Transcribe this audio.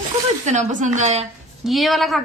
को तो इतना पसंद आया ये वाला खा।